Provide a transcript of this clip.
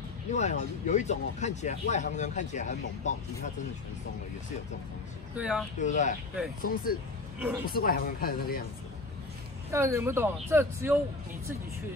另外哦，有一种哦，看起来外行人看起来很猛爆，其实它真的全松了，也是有这种东西。对呀，对不对？对，松是不是外行人看的那个样子？但你们懂，这只有你自己去。